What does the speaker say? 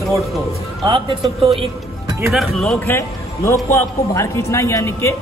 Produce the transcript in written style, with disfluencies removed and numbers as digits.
Road को। आप देख सकते हो एक इधर लॉक है, लॉक को आपको बाहर खींचना है, यानी कि।